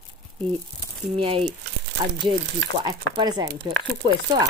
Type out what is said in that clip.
I miei aggeggi qua. Ecco, per esempio, su questo.